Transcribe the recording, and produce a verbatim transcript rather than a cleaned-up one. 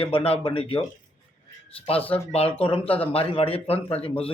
બનાવ બની ગયો. પાછળ બાળકો રમતા હતા. મારી વાડીએ ત્રણ પાંચ મજૂર.